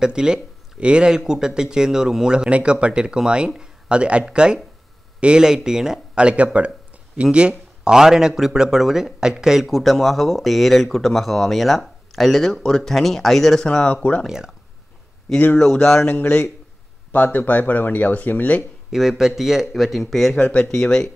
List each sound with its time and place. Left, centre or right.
0.0 s speech: centre
14.2 s speech: centre
15.3 s speech: centre
17.1 s speech: left
18.9 s speech: centre
20.3 s speech: centre